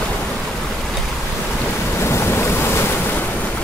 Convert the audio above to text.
(no speech)